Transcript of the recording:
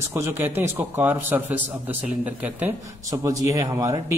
इसको जो कहते हैं, इसको curve surface of the cylinder कहते हैं। सपोज ये है हमारा।